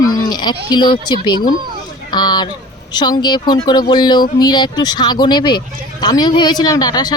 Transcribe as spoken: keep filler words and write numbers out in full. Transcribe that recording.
এক কিলো হচ্ছে বেগুন। আর সঙ্গে ফোন করে বললো মীরা একটু শাকও নেবে। তা আমিও ভেবেছিলাম ডাঁটা শাক।